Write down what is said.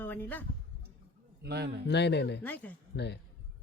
भवानीला? नाही नाही. नाही नाही नाही. नाही काय? नाही.